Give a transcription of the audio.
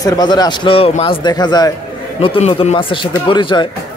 বাজারে আসলেও মাছ দেখা যায়, নতুন নতুন মাছের সাথে পরিচয়।